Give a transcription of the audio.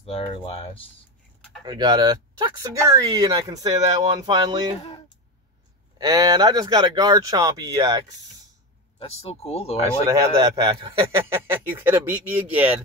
Their last. I got a Tatsugiri, and I can say that one finally. And I just got a Garchomp EX. That's still cool, though. I should have had that pack. He's going to beat me again.